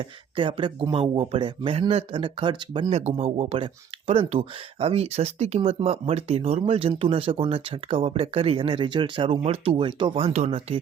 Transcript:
તે આપણે ગુમાવવો પડે. મહેનત અને ખર્ચ બંને ગુમાવવો પડે. પરંતુ આવી સસ્તી કિંમતમાં મળતી નોર્મલ જંતુનાશકોના છંટકાવ આપણે કરી અને રિઝલ્ટ સારું મળતું હોય તો વાંધો નથી.